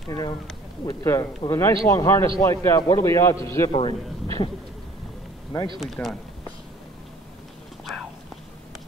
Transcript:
You know, with a nice long harness like that, what are the odds of zippering? Nicely done. Wow.